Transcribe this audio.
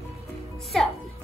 So,